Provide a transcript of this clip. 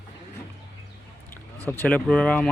সব ছেলেপুলেরা।